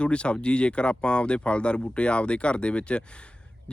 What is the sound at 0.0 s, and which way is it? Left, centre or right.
Speech, left.